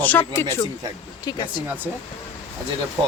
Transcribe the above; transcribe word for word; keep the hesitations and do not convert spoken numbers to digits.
সবকিছু। ম্যাচিং থাকবে। ঠিক আছে। ম্যাচিং আছে। আর যেটা ফল।